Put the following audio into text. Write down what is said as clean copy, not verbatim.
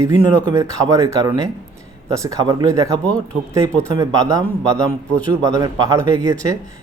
বিভিন্ন রকমের খাবারের কারণে। তো আজকে খাবারগুলোই দেখাবো। ঢুকতেই প্রথমে বাদাম, বাদাম প্রচুর, বাদামের পাহাড় হয়ে গিয়েছে।